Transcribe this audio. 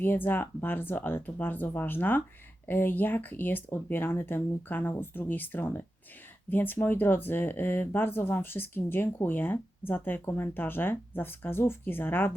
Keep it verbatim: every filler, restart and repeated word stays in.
Wiedza bardzo, ale to bardzo ważna, jak jest odbierany ten mój kanał z drugiej strony. Więc moi drodzy, bardzo Wam wszystkim dziękuję za te komentarze, za wskazówki, za rady.